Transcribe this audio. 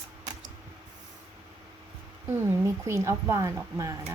มี Queen of Wands ออกมานะ